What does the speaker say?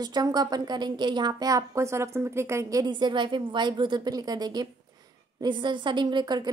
System को open करेंगे, यहाँ पे आपको इस वाले ऑप्शन में क्लिक करेंगे, reset wifi mobile Bluetooth पे क्लिक कर देंगे, reset setting click करके।